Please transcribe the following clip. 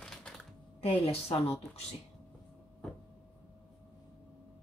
Teille sanotuksi.